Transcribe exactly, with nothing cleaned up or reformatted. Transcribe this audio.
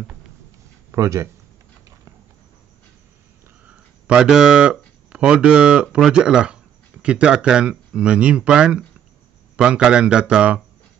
Project. Pada folder project lah kita akan menyimpan pangkalan data.